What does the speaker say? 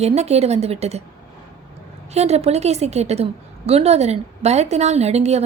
என்ன கேடு வந்துவிட்டது என்று புலிகேசி கேட்டதும் குண்டோதரன் பயத்தினால் நடுங்கியவன்.